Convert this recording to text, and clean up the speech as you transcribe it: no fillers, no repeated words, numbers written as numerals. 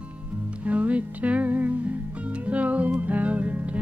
How it turns, oh, how it turns.